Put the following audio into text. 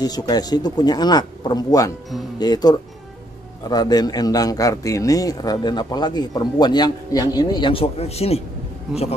Sukaesih itu punya anak perempuan, yaitu Raden Endang Kartini, Raden apalagi perempuan yang ini yang suka sini, suka.